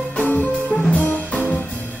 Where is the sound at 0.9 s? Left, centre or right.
Left.